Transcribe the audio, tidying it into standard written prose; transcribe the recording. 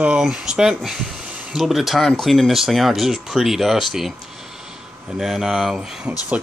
So spent a little bit of time cleaning this thing out because it was pretty dusty. And then let's flick.